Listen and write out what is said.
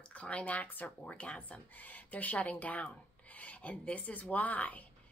Climax or orgasm. They're shutting down. And this is why.